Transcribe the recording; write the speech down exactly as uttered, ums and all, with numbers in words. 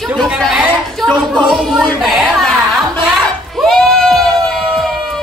Chúc các bé Trung thu vui vẻ và ấm áp.